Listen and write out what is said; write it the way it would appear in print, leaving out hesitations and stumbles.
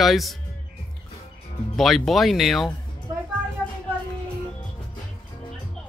Guys, bye-bye now. Bye-bye, everybody.